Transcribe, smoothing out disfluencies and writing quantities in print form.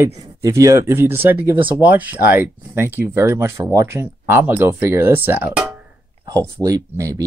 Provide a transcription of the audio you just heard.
If you decide to give this a watch, I thank you very much for watching. I'm gonna go figure this out. Hopefully, maybe.